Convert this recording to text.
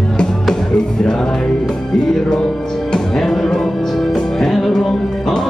Ik draai hier rond en rond en rond.